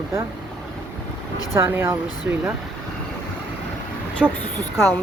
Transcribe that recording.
Burada. İki tane yavrusuyla. Çok susuz kalmış.